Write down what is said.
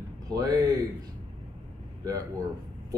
Plagues that were